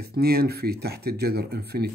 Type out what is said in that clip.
2 في تحت الجذر infinity.